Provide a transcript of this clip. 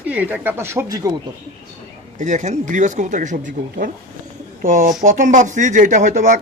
কি এটা একটা আপনার সবজি কবুতর, এই যে দেখেন গিরিবাজ কবুতর, একটা সবজি কবুতর। তো প্রথম ভাবছি যে এটা হয়তো বা